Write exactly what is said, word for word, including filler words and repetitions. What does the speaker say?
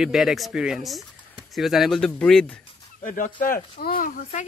Bad experience. She was unable to breathe. Doctor.